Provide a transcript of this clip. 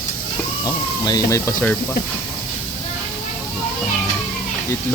Oh, may pa-serve pa. Itlog.